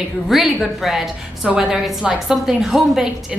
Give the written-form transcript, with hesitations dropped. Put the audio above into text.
Really good bread. So whether it's like something home baked in